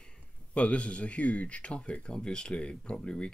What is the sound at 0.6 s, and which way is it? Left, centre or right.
Speech, left.